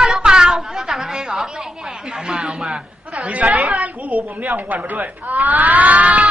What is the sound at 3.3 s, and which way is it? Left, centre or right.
A woman's voice, right.